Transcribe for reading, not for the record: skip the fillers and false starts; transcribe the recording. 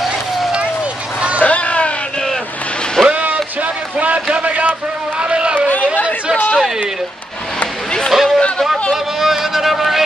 And, well, checkered flag coming out for Robbie Loving in the 16. Over Mark Lavoie in the number